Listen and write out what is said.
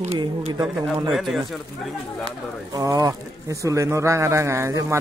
Hugi, hugi dok dok mone hocche na. Oh, ei suleno ranga ranga, se.